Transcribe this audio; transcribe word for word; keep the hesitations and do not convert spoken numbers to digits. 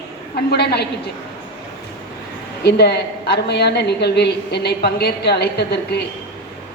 அன்புடன் அழைக்கின்றேன். இந்த அருமையான நிகழ்வில் என்னை பங்கேற்க அழைத்ததற்கு.